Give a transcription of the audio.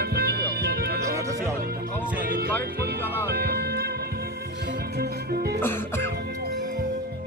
Light थोड़ी ज्यादा आ रही है।